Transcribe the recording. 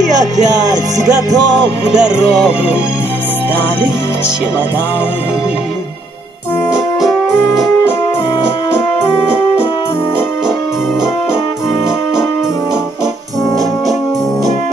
Опять готов в дорогу старый чемодан.